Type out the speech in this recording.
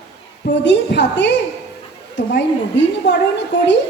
প্রদীপ হাতে তোমায় নবীন বরণ করি।